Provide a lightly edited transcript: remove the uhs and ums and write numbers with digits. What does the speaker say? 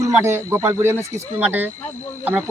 মাঠে, Gopalpur MSK school মাঠে আমরা।